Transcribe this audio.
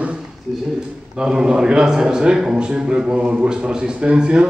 Sí. Daros las gracias, como siempre, por vuestra asistencia.